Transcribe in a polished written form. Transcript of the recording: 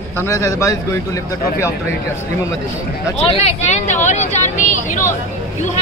Sunrisers Hyderabad is going to lift the trophy after 8 years. Remember this. That's it. All right, and the Orange Army, you know, you have.